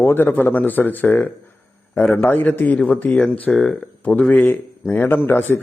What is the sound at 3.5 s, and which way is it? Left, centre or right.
Speech, centre.